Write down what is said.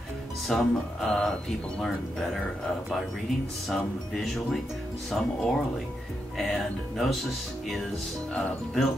Some people learn better by reading, some visually, some orally. And Gnosis is built